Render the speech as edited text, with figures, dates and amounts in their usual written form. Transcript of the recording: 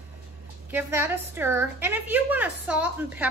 Give that a stir. And if you want to salt and pepper